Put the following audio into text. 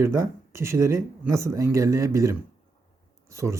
Kişileri nasıl engelleyebilirim sorusu.